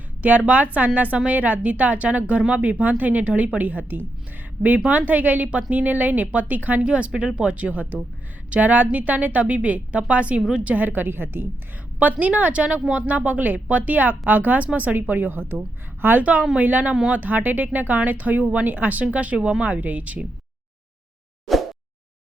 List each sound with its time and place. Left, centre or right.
0.2 s speech: right
6.8 s speech: right
12.2 s speech: right
14.9 s a woman's voice: right
16.2 s speech: right